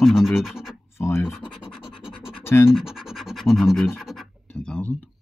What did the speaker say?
100, 5, 10, 100, 10,000.